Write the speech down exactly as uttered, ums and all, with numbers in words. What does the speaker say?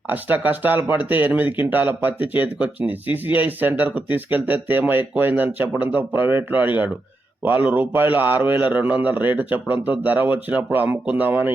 అష్ట కష్టాలు పడితే ఎనిమిది క్వింటాల పత్తి చేతికొచ్చింది. సీసీఐ సెంటర్కు తీసుకెళ్తే తేమ ఎక్కువైందని చెప్పడంతో ప్రైవేట్లో అడిగాడు. వాళ్ళు రూపాయలు ఆరు వేల రెండు వందల రేటు చెప్పడంతో ధర వచ్చినప్పుడు అమ్ముకుందామని.